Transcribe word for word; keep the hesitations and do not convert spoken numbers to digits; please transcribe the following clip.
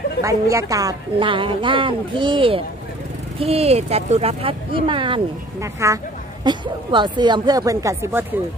บรรยากาศหน้างานที่ ที่จตุรพักษ์พิมานนะคะ ว่าเสื่อมเพื่อเพิ่นกสิบ่ถือ